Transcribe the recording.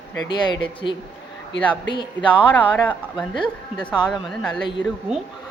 Ready ஆகிடுச்சு. இது அப்படி இது ஆற ஆற வந்து இந்த சாதம் வந்து நல்லா இருக்கும்.